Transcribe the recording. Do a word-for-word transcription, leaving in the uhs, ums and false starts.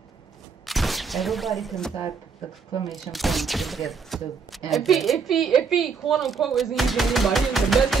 Everybody can type exclamation point to get to enter. If he, if he, if he quote unquote isn't using anybody, he is the best.